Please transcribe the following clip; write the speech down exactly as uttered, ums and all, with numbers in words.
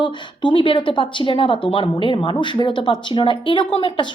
তুমি বেরোতে পারছিলে না বা তোমার মনের মানুষ বেরোতে পারছিল না, এরকম একটা।